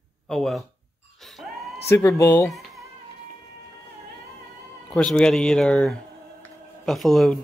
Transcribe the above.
Oh well. Super Bowl. Of course, we got to eat our buffalo.